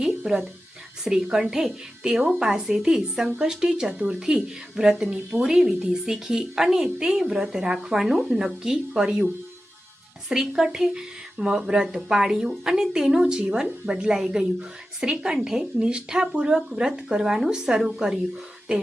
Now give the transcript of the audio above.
વ્રત. શ્રીકંઠે તેઓ પાસેથી સંકષ્ટી ચતુર્થી વ્રતની પૂરી વિધિ શીખી અને તે વ્રત રાખવાનું નક્કી કર્યું. શ્રીકંઠે વ્રત પાળ્યું અને તેનું જીવન બદલાઈ ગયું. શ્રીકંઠે નિષ્ઠાપૂર્વક વ્રત કરવાનું શરૂ કર્યું.